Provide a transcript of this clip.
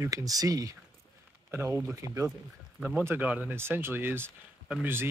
You can see an old looking building. The Montegarden essentially is a museum.